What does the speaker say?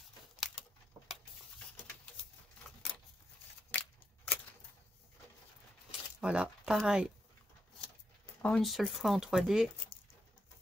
Voilà, pareil, en une seule fois en 3D.